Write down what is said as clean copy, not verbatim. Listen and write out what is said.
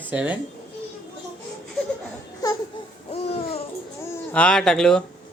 7. हाँ टकलू.